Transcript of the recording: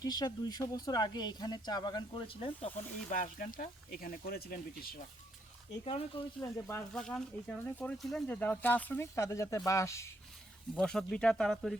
ব্রিটিশরা 200 বছর আগে এখানে চা বাগান করেছিলেন, তখন এই বাঁশগানটা এখানে করেছিলেন ব্রিটিশরা। এই কারণে করেছিলেন যে বাঁশবাগান এই কারণে করেছিলেন যে যারা চা শ্রমিক তাদের যাতে বাঁশ বসত ভিটা তারা তৈরি।